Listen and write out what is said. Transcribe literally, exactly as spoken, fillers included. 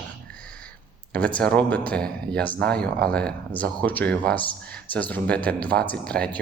Ви це робите, я знаю, але заохочую вас це зробити двадцять третього.